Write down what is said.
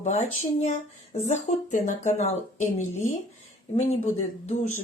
Побачення. Заходьте на канал Емілі. Мені буде дуже.